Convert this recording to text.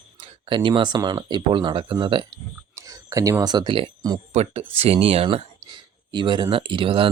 കന്നിമാസമാണ് ഇപ്പോൾ നടക്കുന്നത്. കന്നിമാസത്തിലെ മുപ്പട്ട് ശനിയാണ് ഈ വരുന്ന 20-ാം.